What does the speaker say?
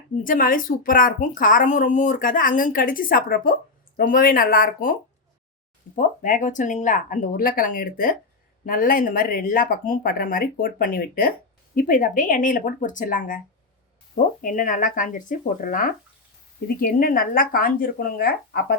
நிஜமாகவே சூப்பராக இருக்கும். காரமும் ரொம்பவும் இருக்காது. அங்கங்கே கடித்து சாப்பிட்றப்போ ரொம்பவே நல்லாயிருக்கும். இப்போது வேக வச்சோம் இல்லைங்களா, அந்த உருளைக்கிழங்கு எடுத்து நல்லா இந்த மாதிரி எல்லா பக்கமும் படுற மாதிரி கோட் பண்ணி விட்டு இப்போ இதை அப்படியே எண்ணெயில் போட்டு பொரிச்சிடலாங்க. இப்போது எண்ணெய் நல்லா காஞ்சிருச்சு, போட்டுடலாம். இதுக்கு எண்ணெய் நல்லா காஞ்சிருக்கணுங்க. அப்போ